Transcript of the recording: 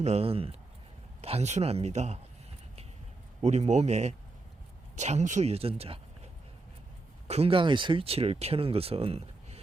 는 단순합니다. 우리 몸의 장수 유전자, 건강의 스위치를 켜는 것은